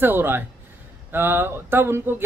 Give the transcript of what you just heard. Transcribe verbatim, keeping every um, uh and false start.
हो रहा है। तब उनको।